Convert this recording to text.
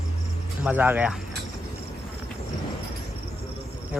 मजा आ गया.